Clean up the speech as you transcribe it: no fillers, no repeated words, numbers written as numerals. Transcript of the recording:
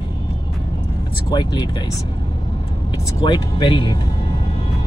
It's quite late, guys. It's quite very late.